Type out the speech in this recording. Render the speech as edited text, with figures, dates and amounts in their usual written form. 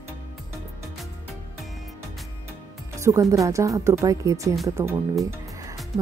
ಸುಗಂಧರಾಜ 10 ರೂಪಾಯಿ kg ಅಂತ ತೊಗೊಂಡ್ವಿ.